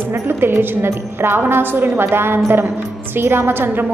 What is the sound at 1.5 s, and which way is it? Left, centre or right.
A woman's voice, right.